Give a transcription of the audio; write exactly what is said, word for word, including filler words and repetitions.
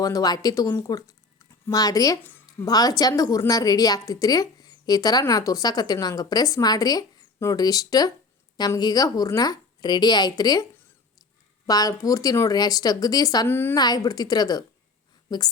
ಒಂದು ವಾಟಿ ತೊಗೊಂಡು ಕೊಡ್ ಮಾಡಿರಿ, ಭಾಳ ಚಂದ ಹೂರ್ಣ ರೆಡಿ ಆಗ್ತೈತ್ರಿ. ಈ ಥರ ನಾ ತೋರ್ಸಾಕತ್ತೀನಿ, ನಂಗೆ ಪ್ರೆಸ್ ಮಾಡಿರಿ ನೋಡಿರಿ. ಇಷ್ಟು ನಮಗೀಗ ಹೂರ್ಣ ರೆಡಿ ಆಯ್ತು ರೀ. ಭಾಳ ಪೂರ್ತಿ ನೋಡಿರಿ, ಅಷ್ಟು ಅಗದಿ ಸಣ್ಣ ಆಗಿಬಿಡ್ತೈತ್ರಿ ಅದು. ಮಿಕ್ಸ್.